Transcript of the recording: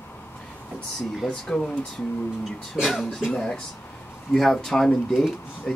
Let's see, let's go into utilities next. You have time and date.